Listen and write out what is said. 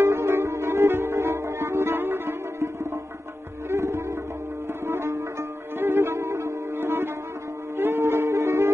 (no speech)